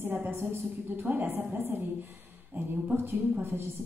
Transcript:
C'est la personne qui s'occupe de toi, elle est à sa place, elle est opportune, quoi. Enfin, je sais.